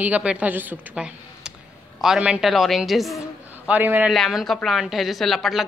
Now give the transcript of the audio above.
का पेड़ था जो सूख चुका है, और मेंटल ऑरेंजेस, और ये मेरा लेमन का प्लांट है जिसे लपट लग।